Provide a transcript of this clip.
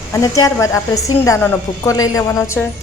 અને ત્યારબાદ આપણે સિંગદાણાનો ભૂક્કો લઈ લેવાનો છે.